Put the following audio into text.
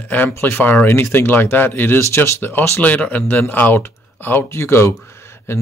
amplifier or anything like that. It is just the oscillator and then out you go. And